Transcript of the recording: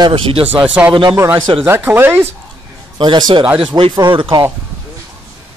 She just, I saw the number and I said, "Is that Calais?" Like I said, I just wait for her to call.